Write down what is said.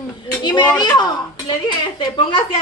Y me dijo, le dije, póngase a